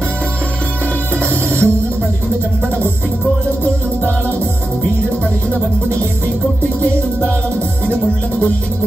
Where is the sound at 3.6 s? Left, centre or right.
Left.